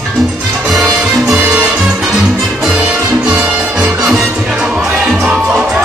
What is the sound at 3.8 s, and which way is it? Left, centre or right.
Music, centre.